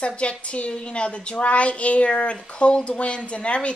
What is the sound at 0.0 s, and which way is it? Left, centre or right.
A woman's voice, left.